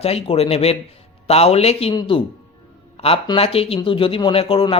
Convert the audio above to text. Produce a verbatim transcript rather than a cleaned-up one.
যাচাই করে নেবেন। তাহলে কিন্তু আপনাকে কিন্তু যদি মনে করুন।